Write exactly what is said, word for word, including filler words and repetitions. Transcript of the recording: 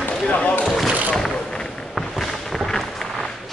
Wieder raus.